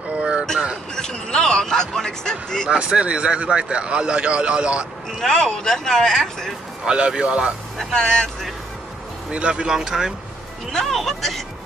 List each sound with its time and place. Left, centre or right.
0.2 s a sound: centre
0.9 s a sound: centre
2.9 s a man's voice: right
5.2 s speech: centre
6.9 s a man's voice: centre
7.8 s speech: centre
9.3 s a man's voice: right
10.7 s music: centre